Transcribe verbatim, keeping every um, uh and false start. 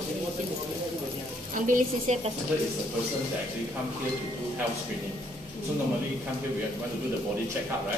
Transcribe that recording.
Ang bilis ni sir kasi Is the person that actually come here to do health screening. So normally come here, we want to do the body checkup, right?